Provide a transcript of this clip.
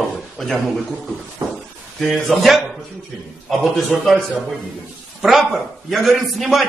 Одягнули куртку. Ти за прапор почув чи ні? Або ти звертайся, або їдемо. Прапор, я говорил, снимать.